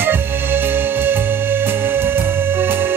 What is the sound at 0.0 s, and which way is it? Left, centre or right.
Music, right.